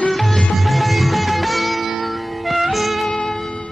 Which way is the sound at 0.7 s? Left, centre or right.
Centre.